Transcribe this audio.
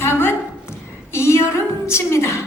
다음은 이여름 씨입니다.